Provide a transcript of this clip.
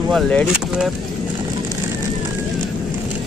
Ladies.